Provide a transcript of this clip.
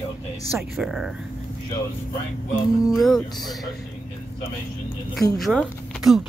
Cipher. Who else? Goodra.